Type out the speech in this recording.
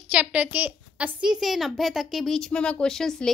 Chapter के 80 से 90 तक के बीच में मैं क्वेश्चंस ले।